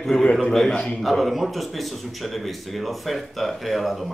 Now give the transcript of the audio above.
Tu vuoi attivare i 5. Allora, molto spesso succede questo, che l'offerta crea la domanda.